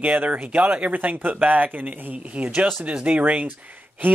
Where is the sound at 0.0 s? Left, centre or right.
Right.